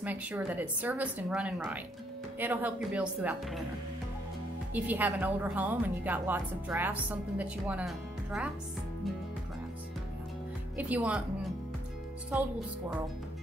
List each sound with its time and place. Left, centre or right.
0.0 s speech: centre
4.7 s a woman's voice: centre
10.8 s speech: centre